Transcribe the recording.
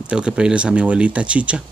Tengo que pedirles a mi abuelita Chicha.